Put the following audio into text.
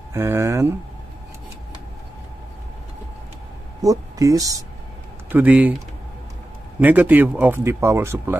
And put this to the negative of the power supply.